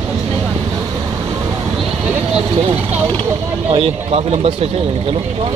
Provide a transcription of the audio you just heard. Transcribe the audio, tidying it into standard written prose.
चलो, और ये काफ़ी लंबा स्ट्रेच है, चलो।